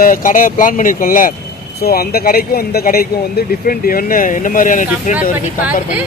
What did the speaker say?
கடை plan பண்ணியிருக்கோம்ல, so அந்த கடைக்கும் இந்த கடைக்கும் வந்து டிஃப்ரெண்ட் என்ன மாதிரியான டிஃப்ரெண்ட் வருது கம்பேர் பண்ணி?